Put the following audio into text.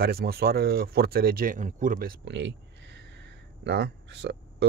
Care îți măsoară forțele G în curbe, spun ei. Da? Să